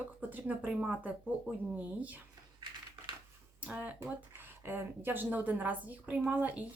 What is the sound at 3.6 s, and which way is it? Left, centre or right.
Speech, centre.